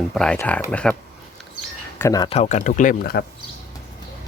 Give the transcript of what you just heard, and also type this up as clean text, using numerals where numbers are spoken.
ปลายทางนะครับ ขนาดเท่ากันทุกเล่มนะครับ